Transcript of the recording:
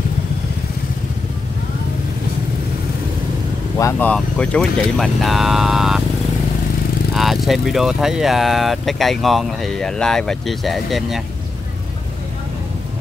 Quá ngon. Cô chú anh chị mình xem video thấy trái cây ngon thì like và chia sẻ cho em nha.